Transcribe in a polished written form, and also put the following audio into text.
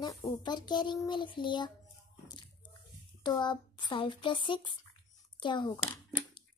ऊपर कैरिंग में लिख लिया। तो अब 5 + 6 क्या होगा?